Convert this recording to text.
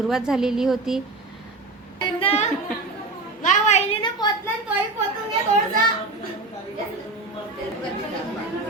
सुरुवात झालेली होती. माझ्या वहिनीने पोतलं, तोही पोतून घे थोडसा.